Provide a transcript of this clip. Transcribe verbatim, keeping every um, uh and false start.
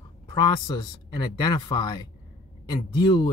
Process and identify and deal with.